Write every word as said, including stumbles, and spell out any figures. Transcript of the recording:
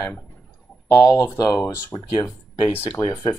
All of those would give basically a fifty.